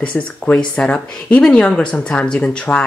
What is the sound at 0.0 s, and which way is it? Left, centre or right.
Speech, centre.